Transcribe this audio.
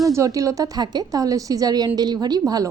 জটিলতা থাকে তাহলে সিজারিয়ান ডেলিভারি ভালো।